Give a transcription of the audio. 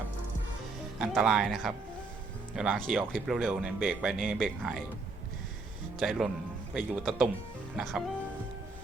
อันตรายนะครับ เวลาขี่ออกทริปเร็วๆเนี่ยเบรกไปนี่เบรกหายใจหล่นไปอยู่ตะตุ่มนะครับ